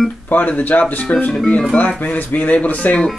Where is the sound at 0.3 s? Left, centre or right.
Left.